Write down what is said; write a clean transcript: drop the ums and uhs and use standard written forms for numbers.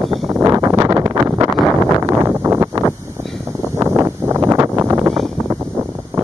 (no speech)